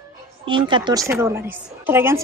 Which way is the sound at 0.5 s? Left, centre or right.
Centre.